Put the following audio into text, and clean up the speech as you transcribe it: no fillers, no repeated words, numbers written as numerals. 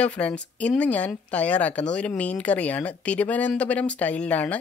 Hello friends, ഇന്ന് ഞാൻ തയ്യാറാക്കുന്നത് ഒരു മീൻ കറിയാണ്. തിരുവനന്തപുരം സ്റ്റൈലിലാണ്.